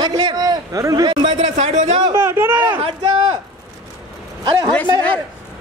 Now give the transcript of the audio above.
अरुण भाई थोड़ा साइड हो जाओ। हट जाओ। अरे हट ना यार।